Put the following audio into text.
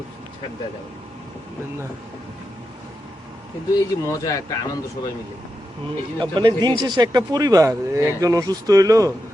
ছাড় দেওয়া যাবে না। না। কিন্তু এই যে মজা, একটা আনন্দ সবাই মিলে, এই জিনিসটা তো মানে দিন শেষে একটা পরিবার, একজন অসুস্থ হইলো।